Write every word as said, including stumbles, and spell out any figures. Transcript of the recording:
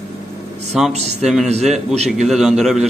Sump sisteminizi bu şekilde döndürebilirsiniz.